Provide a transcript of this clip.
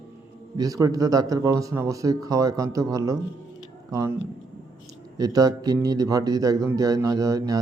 বিশেষ করে এটা ডাক্তারের পরামর্শ অবশ্যই খাওয়া একান্ত ভালো, কারণ এটা kidney liver disease একদম দেওয়া না যায়।